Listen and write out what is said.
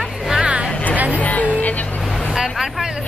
Hi. And apparently there's